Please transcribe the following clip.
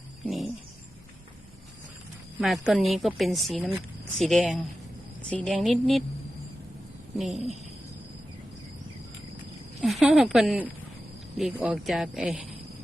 นี่ มาต้นนี้ก็เป็นสีแดง สีแดงนิดๆ นี่ เพิ่นหลีกออกจากไอ้